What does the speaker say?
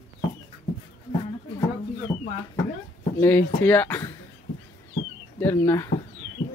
नै थैया देरना।